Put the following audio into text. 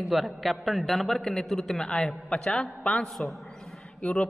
द्वारा captain Dunbar के नेतृत्व में आए 500 यूरोप।